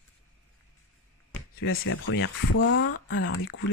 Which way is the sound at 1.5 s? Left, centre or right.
Left.